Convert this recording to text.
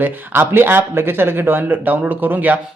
आपली ॲप लगेचच्या लगेच डाउनलोड करून घ्या.